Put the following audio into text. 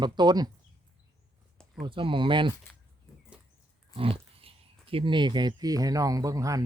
บักต้น โอ้ สมองแมน คลิปนี้ให้พี่ให้น้องเบิ่งฮ้าน